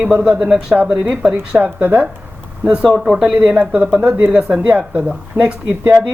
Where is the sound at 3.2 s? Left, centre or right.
Centre.